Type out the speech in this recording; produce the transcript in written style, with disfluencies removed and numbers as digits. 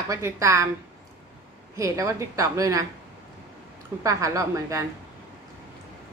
ไปติดตาม เพจแล้วก็ TikTok ด้วยนะ คุณป้าขาเลาะเหมือนกัน